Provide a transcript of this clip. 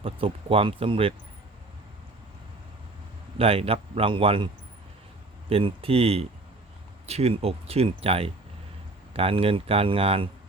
ประสบความสำเร็จ ได้รับรางวัล เป็นที่ ชื่นอกชื่นใจ การเงินการงาน